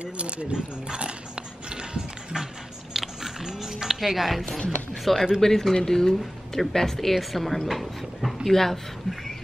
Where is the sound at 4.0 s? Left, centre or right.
Centre.